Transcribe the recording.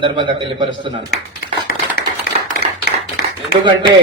సందర్భంగా తెలియపరుస్తున్నాను. ఎందుకంటే